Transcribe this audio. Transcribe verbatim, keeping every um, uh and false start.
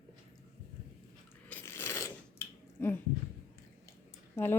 ভালো।